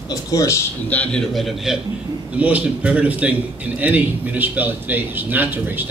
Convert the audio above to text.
Of course, and Don hit it right on the head, the most imperative thing in any municipality today is not to raise